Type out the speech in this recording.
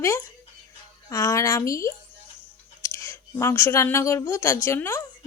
আর আমি মাংস রান্না করব, তার জন্য।